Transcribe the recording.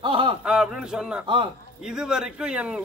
அப்படின்னு சொன்னான். இது வரைக்கும் என்